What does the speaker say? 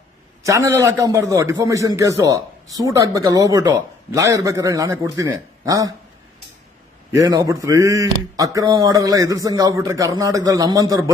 Channel ಅಲ್ಲಿ ಹಾಕೊಂಬಾರ್ದು, defamation case. Suit ಹಾಕ್ಬೇಕಲ್ಲ ಹೋಗ್ಬಿಟ್ಟು. Lawyer ಬೇಕಾದ್ರೆ ನಾನೇ ಕೊಡ್ತೀನಿ. ಏನಾಗ್ಬಿಡ್ತ್ರಿ? ಅಕ್ರಮ ಮಾಡೋರೆಲ್ಲ ಎದುರ್ಸಂಗ ಆಗ್ಬಿಟ್ರೆ ಕರ್ನಾಟಕದಲ್ಲಿ ನಮ್ಮಂತವ್ರು.